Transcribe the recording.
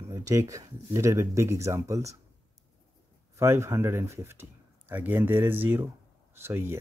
Take little bit big examples. 550, again there is 0, so yes.